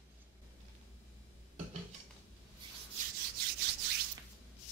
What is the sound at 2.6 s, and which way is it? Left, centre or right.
Rub, right.